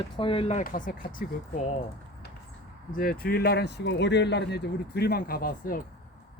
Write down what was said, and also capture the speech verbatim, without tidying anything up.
토요일 날 가서 같이 걷고 이제 주일 날은 쉬고 월요일 날은 이제 우리 둘이만 가봤어요.